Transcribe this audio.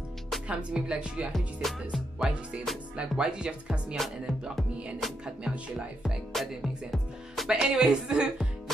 Come to me and be like, Shudu, I heard you said this. Why'd you say this? Like, why did you have to cuss me out and then block me and then cut me out of your life? Like, that didn't make sense. But anyways,